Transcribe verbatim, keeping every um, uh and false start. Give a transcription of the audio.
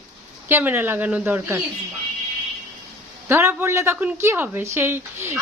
Camera লাগানো দরকার। ধরা পড়লে তখন কি হবে সেই?